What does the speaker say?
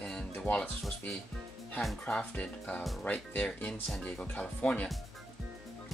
And the wallets are supposed to be handcrafted right there in San Diego, California.